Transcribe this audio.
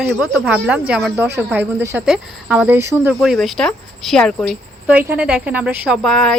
হইব। তো ভাবলাম যে আমার দর্শক ভাই বোনদের সাথে আমাদের এই সুন্দর পরিবেশটা শেয়ার করি। তো এখানে দেখেন আমরা সবাই।